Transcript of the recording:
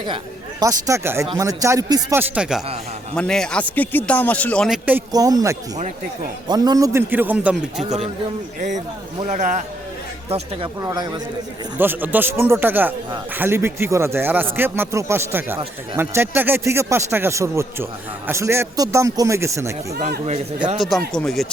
5 টাকা, মানে 4 পিস 5 টাকা। মানে আজকে কি দাম আসলে অনেকটাই কম নাকি? অনেকটাই কম। অন্য অন্য দিন কিরকম দাম বিক্রি করেন? এই মূলাটা 10 টাকা 15 টাকা বেচে। 10-15 টাকা হালি বিক্রি করা যায়, আর আজকে মাত্র 5 টাকা। মানে 4 টাকায় থেকে 5 টাকা সর্বোচ্চ। আসলে এত দাম কমে গেছে নাকি? দাম কমে গেছে। এত দাম কমে গেছে।